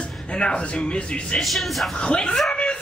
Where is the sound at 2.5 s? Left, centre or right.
Left.